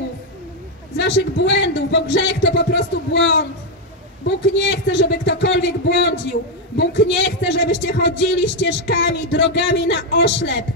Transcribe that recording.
Z waszych błędów, bo grzech to po prostu błąd. Bóg nie chce, żeby ktokolwiek błądził. Bóg nie chce, żebyście chodzili ścieżkami, drogami na oślep.